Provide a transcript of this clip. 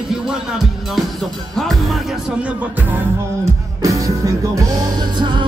You wanna be long, so I guess I'll never come home. You think of all the time.